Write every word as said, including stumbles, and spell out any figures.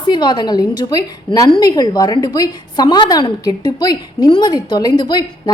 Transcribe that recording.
ஆசீர்வாதங்கள் நின்று போய், நன்மைகள் வறண்டு போய், சமாதானம் கெட்டு போய், நிம்மதி தொலைந்து போய்.